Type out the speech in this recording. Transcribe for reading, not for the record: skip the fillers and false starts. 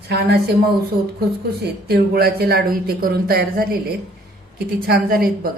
छान असे मऊसूत खुसखुशीत तिळगुळाचे लाडू इथे करून तयार झालेले आहेत. किती छान झालेत बघा.